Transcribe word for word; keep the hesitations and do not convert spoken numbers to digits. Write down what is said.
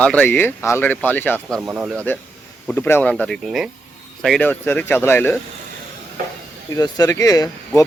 Order అయ్యి already polish చేస్తున్నారు మన వాళ్ళు. అదే ఫుడ్ ప్రేమలు అంటారు వీటిని. సైడ్ వచ్చేసరికి చదలాయలు. ఇది వచ్చేసరికి గోపి.